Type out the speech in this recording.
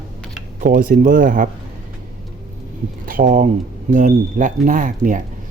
Gold Silver ครับ ทองเงินและนาคเนี่ย